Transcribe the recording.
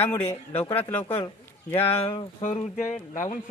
त्यामुळे लवकरात लवकर या सौर ऊर्जा लावून.